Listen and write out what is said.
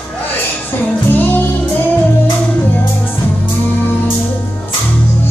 Find favor in your sight.